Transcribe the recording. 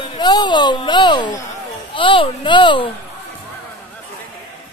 No, oh no. Oh no.